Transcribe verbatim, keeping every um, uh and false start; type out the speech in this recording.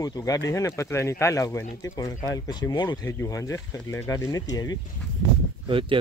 હતું ગાડી છે ને પતરાની કાલ આવવાની હતી, પણ કાલ પછી મોડું થઈ ગયું સાંજે, એટલે ગાડી નથી આવી. તો અત્યારે.